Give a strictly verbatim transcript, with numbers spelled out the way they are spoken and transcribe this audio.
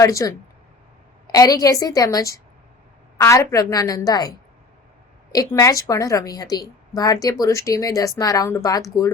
અર્જુન એરિગેસી તેમજ આર પ્રજ્ઞાનંદાએ એક મેચ પણ રમી હતી. ભારતીય પુરુષ ટીમે દસમા રાઉન્ડ બાદ ગોલ્ડ.